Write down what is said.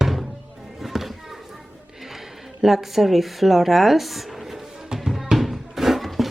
Luxury Florals.